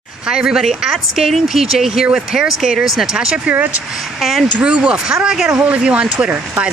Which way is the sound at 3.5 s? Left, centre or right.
Right.